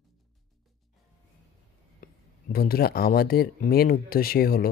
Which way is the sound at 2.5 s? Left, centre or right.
Left.